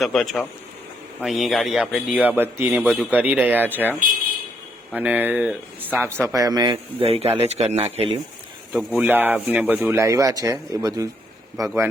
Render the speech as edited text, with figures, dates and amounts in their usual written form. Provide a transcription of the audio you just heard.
શકો છો, અહીં ગાડી આપણે દીવાબત્તી ને બધું કરી રહ્યા છે અને સાફ સફાઈ અમે ગઈકાલે જ કરી નાખેલી. તો ગુલાબ ને બધું લાવ્યા છે, એ બધું ભગવાન.